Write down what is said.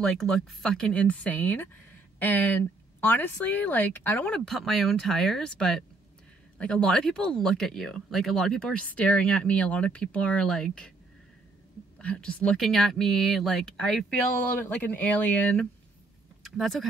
Like look fucking insane. And honestly, like I don't want to pump my own tires, but like a lot of people look at you. Like a lot of people are staring at me. A lot of people are like just looking at me. Like I feel a little bit like an alien. That's okay.